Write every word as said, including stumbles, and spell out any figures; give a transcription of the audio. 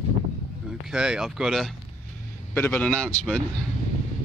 Okay, I've got a bit of an announcement.